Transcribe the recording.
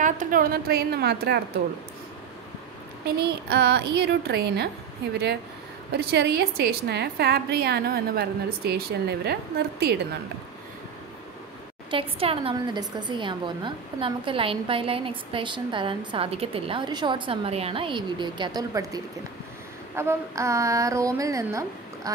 രാത്രിയിൽ ഓടുന്ന ട്രെയിനിന് മാത്രമേ അർത്ഥമുള്ളൂ. ഇനി ഈ ഒരു ട്രെയിന് ഇവർ ഒരു ചെറിയ സ്റ്റേഷനായ ഫാബ്രിയാനോ എന്ന് പറയുന്നൊരു സ്റ്റേഷനിൽ ഇവർ നിർത്തിയിടുന്നുണ്ട്. ടെക്സ്റ്റാണ് നമ്മളിന്ന് ഡിസ്കസ് ചെയ്യാൻ പോകുന്നത്. അപ്പോൾ നമുക്ക് line by line explanation തരാൻ സാധിക്കത്തില്ല. ഒരു ഷോർട്ട് സമ്മറിയാണ് ഈ വീഡിയോയ്ക്കകത്ത് ഉൾപ്പെടുത്തിയിരിക്കുന്നത്. അപ്പം റോമിൽ നിന്നും